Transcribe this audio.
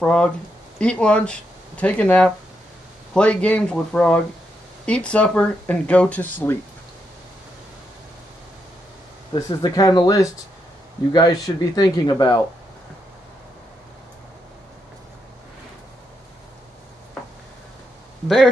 Frog, eat lunch, take a nap, play games with Frog, eat supper, and go to sleep. This is the kind of list you guys should be thinking about. Bear.